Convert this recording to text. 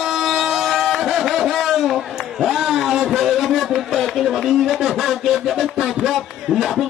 โอเคครับพวกคุณเปิดกันวันนี้ครับโอ้โหเกมยังไม่จบครับอย่าเพิ่ง